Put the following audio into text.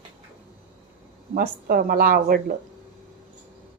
मस्त, मला आवडलं.